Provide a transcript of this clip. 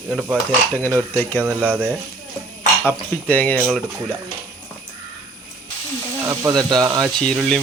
ഇങ്ങോട്ട് ചേട്ട ഇങ്ങനെ ഒരുത്തേക്കാന്നല്ലാതെ അപ്പി തേങ്ങ ഞങ്ങൾ എടുക്കൂല. അപ്പോൾ തട്ടാ ആ ചീരുള്ളിയും.